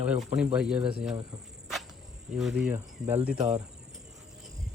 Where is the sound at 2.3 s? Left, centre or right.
Centre.